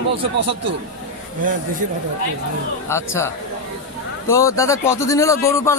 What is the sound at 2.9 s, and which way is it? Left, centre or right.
Speech, centre.